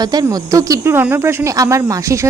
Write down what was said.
মধ্যে। তো কিট্টুর অন্নপ্রাশনে আমার মাসির।